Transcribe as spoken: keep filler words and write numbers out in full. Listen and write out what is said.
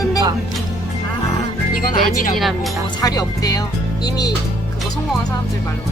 아, 이건 아니라고. 매진이랍니다. 어, 자리 없대요. 이미 그거 성공한 사람들 말로.